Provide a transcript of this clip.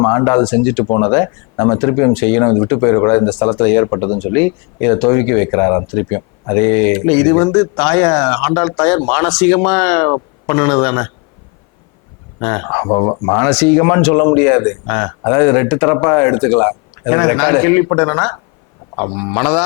ஆண்டாள் செஞ்சுட்டு போனதை நம்ம திருப்பியும் செய்யணும், இது விட்டு போயிடக்கூடாது, இந்த ஸ்தலத்துல ஏற்பட்டதுன்னு சொல்லி இதை துவக்கி வைக்கிறாராம் திருப்பியும். அதே இல்ல, இது வந்து ஆண்டாள் தாயார் மானசீகமா பண்ணுனது தானே? மானசீகமான்னு சொல்ல முடியாது. அதாவது ரெட்டு தரப்பா எடுத்துக்கலாம். ஏன்னா நான் கேள்விப்பட்டேன் என்னன்னா, மனதா.